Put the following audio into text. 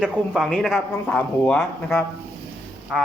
จะคุมฝั่งนี้นะครับทั้ง3หัวนะครับ